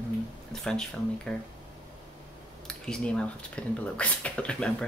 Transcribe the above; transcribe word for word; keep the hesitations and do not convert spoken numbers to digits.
The French filmmaker, whose name I'll have to put in below because I can't remember.